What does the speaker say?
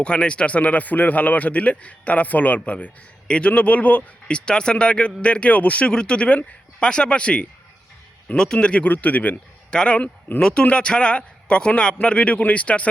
ওখানে স্টার সেন্টাররা ফুলের ভালোবাসা দিলে তারা ফলোয়ার পাবে। এই জন্য বলবো স্টার সেন্টারদেরকে অবশ্যই গুরুত্ব দিবেন, পাশাপাশি নতুনদেরকে গুরুত্ব দিবেন। কারণ নতুনরা ছাড়া কখনো আপনার ভিডিও কোনো স্টার।